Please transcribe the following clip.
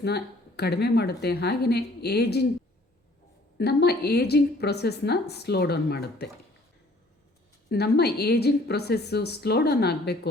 ಕಡಿಮೆ ಮಾಡುತ್ತೆ. ಹಾಗೆಯೇ ನಮ್ಮ ಏಜಿಂಗ್ ಪ್ರೊಸೆಸ್ನ ಸ್ಲೋ ಡೌನ್ ಮಾಡುತ್ತೆ. ನಮ್ಮ ageing process slow down ಆಗಬೇಕು.